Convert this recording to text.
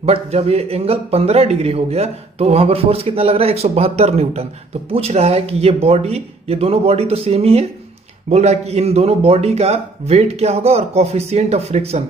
But जब ये angle 15 degree हो गया तो वहां पर फोर्स कितना लग रहा है, 172 न्यूटन। तो पूछ रहा है कि ये दोनों बॉडी तो सेम ही है, बोल रहा है कि इन दोनों बॉडी का वेट क्या होगा और coefficient of friction.